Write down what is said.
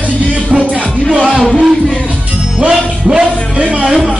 She get booked out. You know how we get. What? Am I?